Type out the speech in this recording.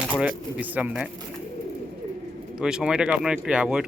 করে বিশ্রাম নেয়। তো এই সময়টাকে আপনারা একটু অ্যাভয়েড।